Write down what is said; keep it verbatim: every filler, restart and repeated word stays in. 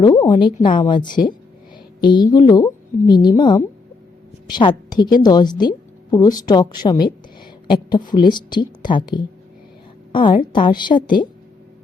অনেক নাম আছে। এইগুলো মিনিমাম সাত থেকে দশ দিন পুরো স্টক সমেত একটা ফুলের স্টিক থাকে। আর তার সাথে।